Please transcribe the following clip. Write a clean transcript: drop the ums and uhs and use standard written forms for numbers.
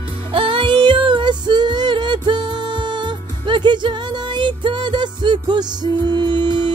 愛を忘れたわけじゃない、ただ少し。